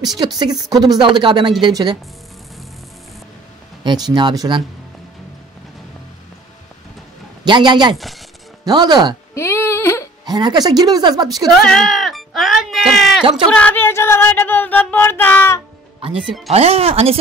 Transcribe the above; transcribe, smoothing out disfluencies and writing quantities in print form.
62 38 kodumuzu da aldık abi, hemen gidelim şöyle. Evet şimdi abi şuradan. Gel gel gel. Ne oldu? Hemen arkadaşlar girmemiz lazım 62 38. Anne! Çabuk çabuk çabuk. Kurabiye canavarını buldum burada. Annesi. Annesi.